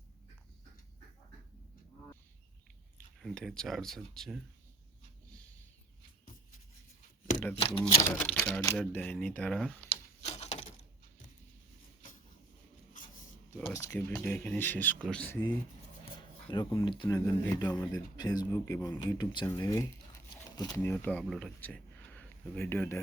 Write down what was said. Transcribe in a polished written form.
এখান থেকে চার্জ হচ্ছে। এটাতে কোনো চার্জার দেয়নি তারা। তো আজকে ভিডিও এখানে শেষ করছি। এরকম নিত্য নতুন ভিডিও আমাদের ফেসবুক এবং ইউটিউব চ্যানেলে প্রতিনিয়ত আপলোড হচ্ছে। তো ভিডিও।